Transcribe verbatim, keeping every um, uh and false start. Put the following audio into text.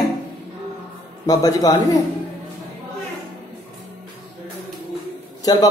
बाबा जी पा नहीं रहे? चल।